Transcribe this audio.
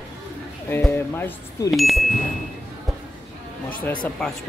É mais turistas, né? Mostrar essa parte.